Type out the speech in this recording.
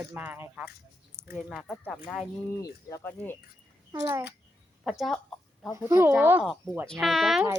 มาไงครับ เรียนมาก็จำได้นี่ แล้วก็นี่ อะไร พระพุทธเจ้าออกบวชไง ช้าง เจ้าชาย